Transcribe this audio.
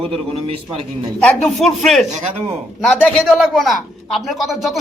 কবুতর কোনো miss marking নাই। একদম ফুল ফ্রেশ। দেখা দেবো। না, দেখে দেওয়া লাগবো না, আপনার কথা যত।